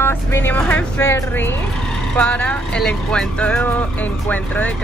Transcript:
Vinimos en ferry para el encuentro de